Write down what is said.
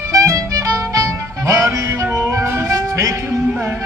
Muddy waters, take him back.